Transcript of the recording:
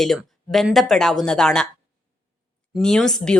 ബന്ധപ്പെടാവുന്നതാണ്. ന്യൂസ്.